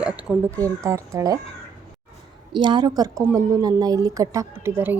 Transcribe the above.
ಹತ್ಕೊಂಡು ಕೇಳ್ತಾ ಇರ್ತಾಳೆ. ಯಾರೋ ಕರ್ಕೊಂಬಂದು ನನ್ನ ಇಲ್ಲಿ ಕಟ್ಟಾಕ್ಬಿಟ್ಟಿದ್ದಾರೆ.